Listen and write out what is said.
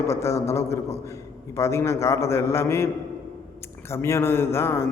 பத்தாது, அந்த அளவுக்கு இருக்கும். இப்போ பார்த்தீங்கன்னா காட்டுறது எல்லாமே கம்மியானது தான்.